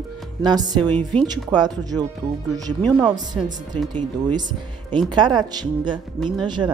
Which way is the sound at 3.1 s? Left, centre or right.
Centre.